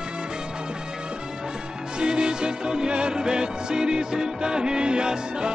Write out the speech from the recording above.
Siniset on järvet, sinisiltä hiljasta.